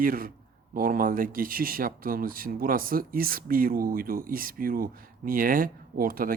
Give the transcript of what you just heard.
Normalde geçiş yaptığımız için burası isbiruydu. İsbiru. Niye? Ortadaki